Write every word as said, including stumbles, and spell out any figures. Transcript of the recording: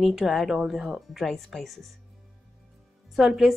Need to add all the dry spices. So I'll place